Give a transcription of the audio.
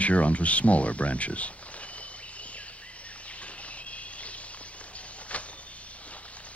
Onto smaller branches.